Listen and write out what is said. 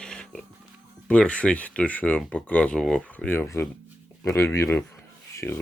Перший, той, що я вам показував, я вже перевірив ще.